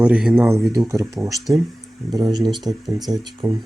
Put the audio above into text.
Оригінал від Укрпошти. Обережно ось так пінцетиком.